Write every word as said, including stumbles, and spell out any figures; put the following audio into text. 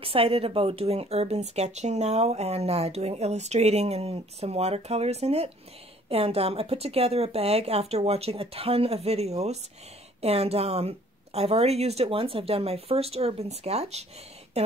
Excited about doing urban sketching now and uh, doing illustrating and some watercolors in it. And um, I put together a bag after watching a ton of videos, and um, I've already used it once. I've done my first urban sketch, and